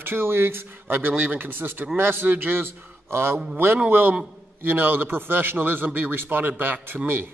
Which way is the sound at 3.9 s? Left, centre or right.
Right.